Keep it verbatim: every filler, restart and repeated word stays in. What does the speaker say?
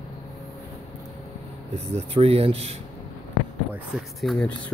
This is a three inch by sixteen inch.